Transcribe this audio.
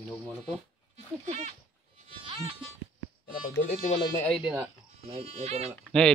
Inog mo na to. Kana pag dulit ni mo nag ID na. Nay ko na. Eh.